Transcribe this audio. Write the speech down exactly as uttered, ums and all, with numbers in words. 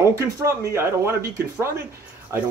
Don't confront me. I don't want to be confronted. I don't.